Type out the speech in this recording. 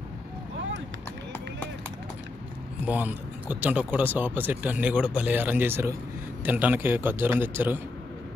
బాగుంది. కూర్చుంటే కూడా సోఫా సెట్ అన్నీ కూడా భలే అరేంజ్ చేశారు. తినడానికి ఖర్జూరం తెచ్చారు.